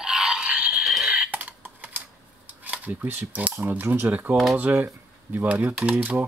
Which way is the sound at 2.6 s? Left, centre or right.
Right.